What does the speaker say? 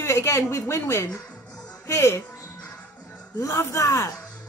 It again with Winwin. Here. Love that.